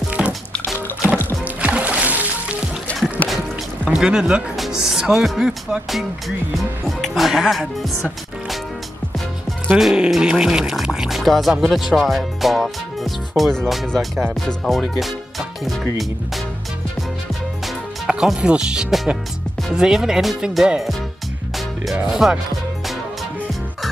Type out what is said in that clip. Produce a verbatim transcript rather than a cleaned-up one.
I'm gonna look so fucking green. Look at my hands. Guys, I'm gonna try and bath in this for as long as I can because I wanna get fucking green. I can't feel shit. Is there even anything there? Yeah. Fuck.